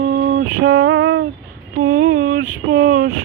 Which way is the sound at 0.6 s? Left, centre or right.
Right.